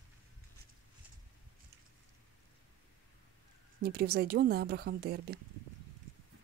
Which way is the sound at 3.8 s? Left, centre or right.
Right.